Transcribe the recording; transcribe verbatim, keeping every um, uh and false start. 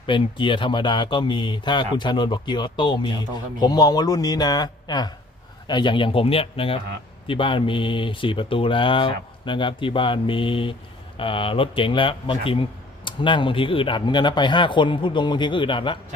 เป็นเกียร์ธรรมดาก็มี ถ้า ครับ คุณชานนท์บอกเกียร์ออโต้มี เกียร์ออโต้ก็มี ผมมองว่ารุ่นนี้นะอ่ะอ่ะอย่างอย่างผมเนี่ยนะครับ อ่าฮะ ที่บ้านมี สี่ ประตูแล้ว ครับ นะครับที่บ้านมีอ่ารถเก๋งแล้วบางทีมันนั่งบางทีก็อึดอัดเหมือนกันนะไป ห้า คนพูดตรงบางทีก็อึดอัดละ